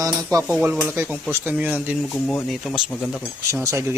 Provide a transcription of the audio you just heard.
Nagpapawalwal kayo kung first time yun din mo gumawa nito, mas maganda kung sinasay.